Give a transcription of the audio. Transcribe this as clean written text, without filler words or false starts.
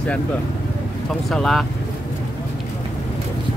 Center ທົ່ງສາລາ.